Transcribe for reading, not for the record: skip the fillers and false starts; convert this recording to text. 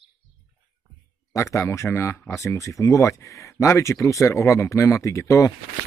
Tak tá mašina asi musí fungovať. Najväčší prúser ohľadom pneumatík je to,